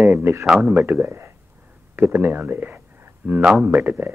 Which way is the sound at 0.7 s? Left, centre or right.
Right.